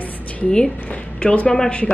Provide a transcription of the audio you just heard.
Tea. Joel's mom actually